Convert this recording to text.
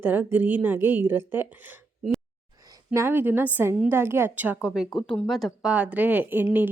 ಥರ ಗ್ರೀನಾಗೇ ಇರುತ್ತೆ. ನಾವಿದನ್ನು ಸಣ್ಣದಾಗಿ ಹಚ್ಚಾಕೋಬೇಕು. ತುಂಬ ದಪ್ಪ ಆದರೆ ಎಣ್ಣೆಲಿ.